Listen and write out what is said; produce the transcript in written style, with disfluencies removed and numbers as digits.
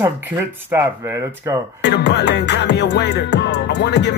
Some good stuff, man. Let's go. A butler and got me a waiter. I wanna get.